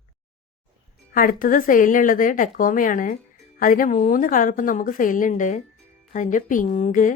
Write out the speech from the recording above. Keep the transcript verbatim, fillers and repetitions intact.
അടുത്തത് സെയിലിനുള്ളത് ഡെക്കോമയാണ്. അതിന്റെ മൂന്ന് കളർ ഇപ്പം നമുക്ക് സെയിലിനുണ്ട്. അതിന്റെ പിങ്ക്.